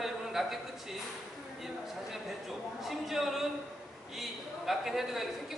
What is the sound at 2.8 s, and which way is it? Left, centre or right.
A woman's voice, centre.